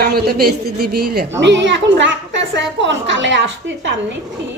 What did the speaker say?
আমি তো বেচতে দিবি। মেয়ে এখন রাখতেছে, কোন কালে আসবে তার নেই ঠিক।